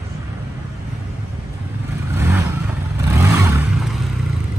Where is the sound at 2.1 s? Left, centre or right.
Centre.